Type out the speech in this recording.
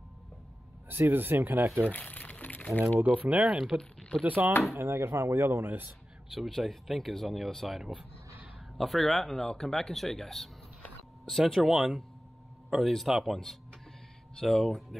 See if it's the same connector, and then we'll go from there and put this on, and I got to find where the other one is, so which I think is on the other side. I'll figure out and I'll come back and show you guys. Sensor one are these top ones. So